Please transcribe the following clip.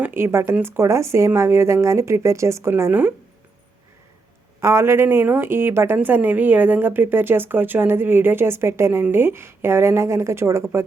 ఈ బటన్స్ కూడా సేమ్ అదే విధంగానే ప్రిపేర్ చేసుకున్నాను. ఆల్రెడీ నేను ఈ బటన్స్ అనేవి ఏ విధంగా ప్రిపేర్ చేసుకోవచ్చు అనేది వీడియో చేసి పెట్టానండి. ఎవరైనా కనుక చూడకపోతే.